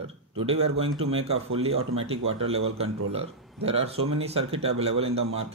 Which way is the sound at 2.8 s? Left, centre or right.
Centre.